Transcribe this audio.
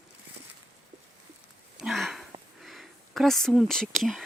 Красунчики.